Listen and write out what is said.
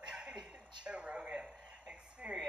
Joe Rogan Experience.